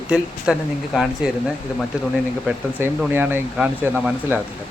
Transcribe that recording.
ഇതിൽ തന്നെ നിങ്ങൾക്ക് കാണിച്ചു തരുന്നത്. ഇത് മറ്റു തുണി നിങ്ങൾക്ക് പെട്ടെന്ന് സെയിം തുണിയാണ് കാണിച്ചു തന്നാൽ മനസ്സിലാകത്തില്ല.